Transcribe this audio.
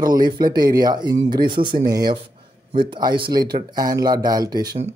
Leaflet area increases in AF with isolated annular dilatation.